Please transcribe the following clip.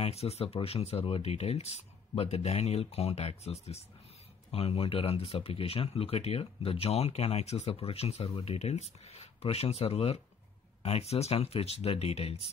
Access the production server details, but the Daniel can't access this. I'm going to run this application. Look at here, the John can access the production server details. Production server accessed and fetch the details.